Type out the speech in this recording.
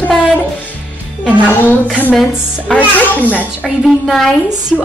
To bed, and that will commence our trip pretty much. Are you being nice? You